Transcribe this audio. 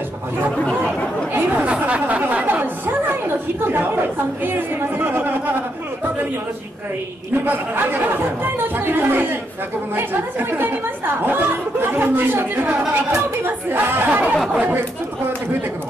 しか始まってない。多分社内の人だけで完結してません。ちなみに私一回見ました。 100回のうちの 100分の1。 100分の1。私も一回見ました。本当に？ 100分の1。今日見ます。ちょっとこうやって増えていくの。